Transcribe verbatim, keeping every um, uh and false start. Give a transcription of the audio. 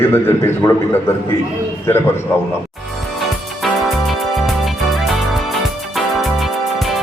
చెప్పేసి కూడా మీకు అందరికీ తెలియపరుస్తా ఉన్నాం.